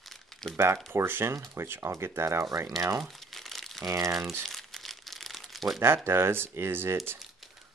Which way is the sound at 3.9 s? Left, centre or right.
Right.